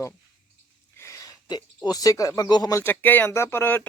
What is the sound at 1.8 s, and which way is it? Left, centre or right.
Speech, left.